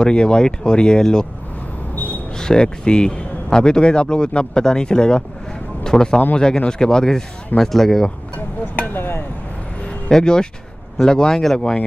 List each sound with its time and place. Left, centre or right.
0.0 s speech: centre
2.3 s speech: centre
8.7 s a sound: left
9.8 s vehicle: centre
11.0 s speech: centre